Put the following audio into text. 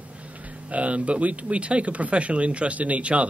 But we take a professional interest in each other.